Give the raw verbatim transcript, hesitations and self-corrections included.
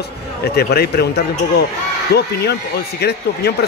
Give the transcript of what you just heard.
Este, por ahí preguntarte un poco tu opinión, o si querés tu opinión personal.